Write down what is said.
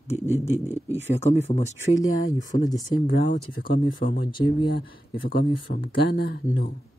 If you're coming from Australia, you follow the same route. If you're coming from Algeria, if you're coming from Ghana, no.